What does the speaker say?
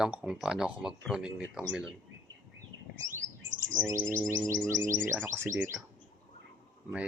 Lang kung paano ako mag-pruning nitong melon. May ano kasi dito. May